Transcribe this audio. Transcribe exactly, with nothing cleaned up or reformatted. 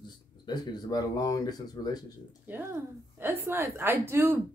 It's basically just about a long distance relationship. Yeah, it's nice. I do.